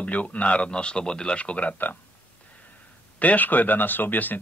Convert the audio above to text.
Narodno-oslobodilačkog rata. Teško je danas objasniti.